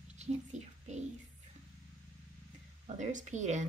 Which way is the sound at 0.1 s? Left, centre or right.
Right.